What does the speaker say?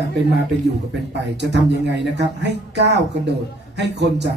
เป็นมาเป็นอยู่กับเป็นไป จะทำยังไงนะครับ ให้ก้าวกระโดดให้คนจาก